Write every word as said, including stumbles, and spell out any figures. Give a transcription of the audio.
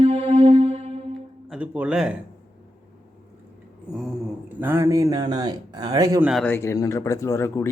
அதுபோல் நானே நானா அழகே உன்னை ஆராதிக்கிறேன் என்ற படத்தில் வரக்கூடிய.